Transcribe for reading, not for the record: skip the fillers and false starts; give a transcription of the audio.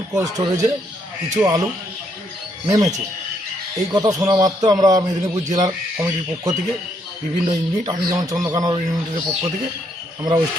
Cold স্টোরেজে কিছু আলু নেমেছে। এই কথা শোনা মাত্র আমরা মেদিনীপুর জেলার কমিটির পক্ষ থেকে বিভিন্ন ইউনিট, আমি যেমন চন্দ্রকোনা ইউনিটের পক্ষ থেকে আমরা ওয়েস্ট।